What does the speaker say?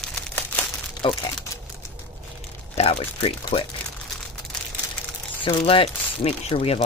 Okay. That was pretty quick. So let's make sure we have